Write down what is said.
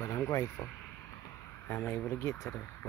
But I'm grateful I'm able to get to the